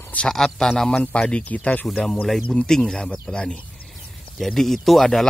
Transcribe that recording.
saat tanaman padi kita sudah mulai bunting sahabat petani. Jadi itu adalah